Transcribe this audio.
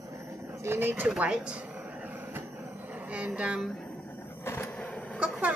So you need to wait. And I've got quite